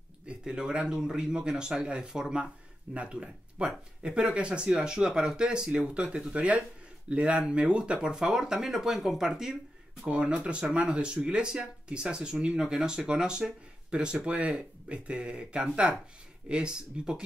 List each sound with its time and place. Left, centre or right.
0.3 s speech: centre
10.0 s speech: right